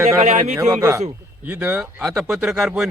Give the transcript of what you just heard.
संध्याकाळी आम्ही इथे येऊन बसू. इथं आता पत्रकार पण.